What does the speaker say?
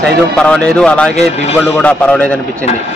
Size పర్వాలేదు, అలాగే దిగుబడులు కూడా పర్వాలేదు అనిపించింది.